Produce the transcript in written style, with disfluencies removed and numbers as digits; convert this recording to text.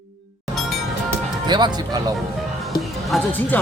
대박집 가려고. 아, 저 진짜.